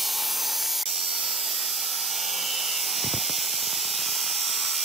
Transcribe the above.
(no speech)